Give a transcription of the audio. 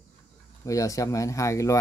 Bây giờ xem hai cái loa.